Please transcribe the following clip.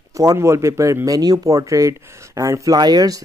phone wallpaper, menu portrait and flyers.